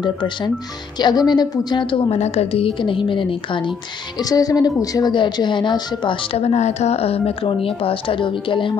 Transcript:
100% कि अगर मैंने पूछा ना तो वो मना कर देगी कि नहीं मैंने नहीं खानी। इस वजह से मैंने पूछे बगैर जो है ना उससे पास्ता बनाया था, मैक्रोनी या पास्ता जो भी कह लें।